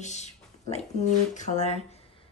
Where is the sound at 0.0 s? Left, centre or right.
Centre.